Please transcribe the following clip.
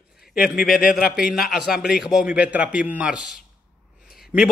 Efu mi ben de drape ini a assembleegebouw, mi ben trapu ini mars. Mi